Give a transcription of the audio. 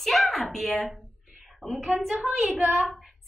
下边。我们看最后一个。